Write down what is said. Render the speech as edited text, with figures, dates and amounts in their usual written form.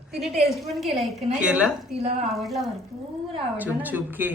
तिने टेस्ट पण केला एक नाही. केला? तिला आवडला, भरपूर आवडला ना. चुप चुप के.